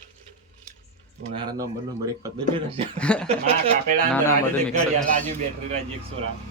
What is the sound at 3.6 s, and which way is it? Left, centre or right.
Speech, right.